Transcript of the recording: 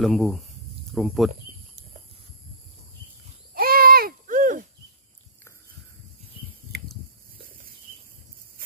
Lembu, rumput.